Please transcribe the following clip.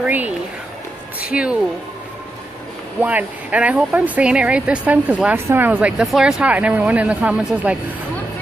3, 2, 1. And I hope I'm saying it right this time, because last time I was like, the floor is hot, and everyone in the comments was like,